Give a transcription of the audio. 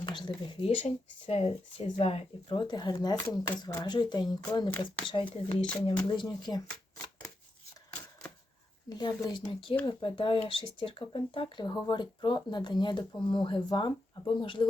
Важливих рішень, всі за і проти гарнесенько зважуйте і ніколи не поспішайте з рішенням, близнюки. Для близнюків випадає шестірка пентаклів, говорить про надання допомоги вам або, можливо,